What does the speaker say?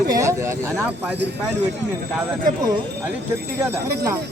అనా 10 రూపాయలు పెట్టి నేను కాదన్నా. చెప్పు. అది చెప్తి కదా. మరి ఇట్లా.